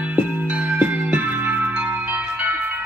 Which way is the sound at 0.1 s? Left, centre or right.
Right.